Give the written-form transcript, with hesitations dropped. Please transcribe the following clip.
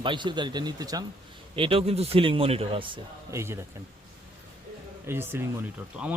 22-এর গাড়িটা নিতে চান, এটাও কিন্তু সিলিং মনিটর আছে। এই যে দেখেন, এই যে সিলিং মনিটর। তো আমার।